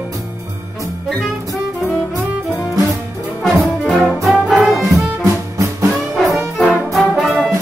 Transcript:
(no speech)